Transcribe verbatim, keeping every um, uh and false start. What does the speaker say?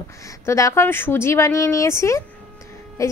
তো দেখো আমি সুজি বানিয়ে নিয়েছি। এই।